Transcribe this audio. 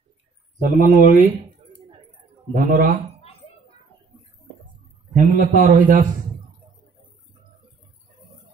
Salman Valvi Dhanora, Hemlata Rohidas.